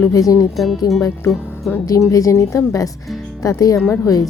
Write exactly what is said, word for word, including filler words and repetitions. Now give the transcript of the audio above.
ভেজে নিতাম কিংবা একটু ডিম ভেজে নিতাম, ব্যাস তাতেই আমার হয়ে।